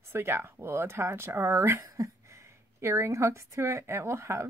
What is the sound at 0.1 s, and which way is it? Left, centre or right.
A woman's voice, right.